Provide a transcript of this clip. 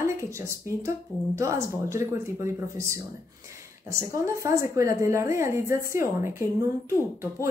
Che ci ha spinto appunto a svolgere quel tipo di professione. La seconda fase è quella della realizzazione che non tutto poi